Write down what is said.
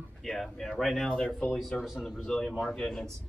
Yeah. Right now they're fully servicing the Brazilian market, and it's